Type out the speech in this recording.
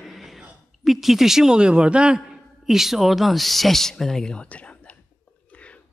Bir titreşim oluyor burada. İşte oradan ses meydana geliyor muhteremler.